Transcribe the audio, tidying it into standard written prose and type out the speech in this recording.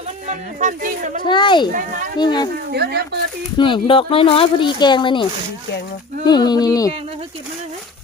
มันความจริงนะมัน ใช่ นี่ไง เดี๋ยวเดี๋ยวเปิดอีก นี่ ดอกน้อยๆ พอดีแกงเลยนี่ แกงเนาะ นี่นี่นี่นี่ แกงเลยเฮ้ย เก็บมาเลยเฮ้ย